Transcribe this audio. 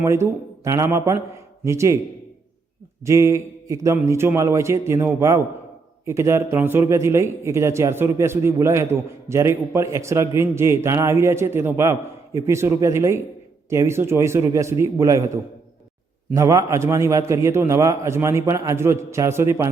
મળ્યું હતું. ધાણામાં પણ નીચે જે એકદમ નીચો માલ હોય છે તેનો ભાવ 1300 રૂપિયાથી લઈ 1400 રૂપિયા સુધી બોલાયો હતો, જ્યારે ઉપર એક્સ્ટ્રા ગ્રીન જે ધાણા આવી રહ્યા છે તેનો ભાવ 2100 રૂપિયાથી લઈ 2300, 2400 રૂપિયા સુધી બોલાયો હતો. નવા અજમાની વાત કરીએ તો નવા અજમાની પણ આજરોજ 400થી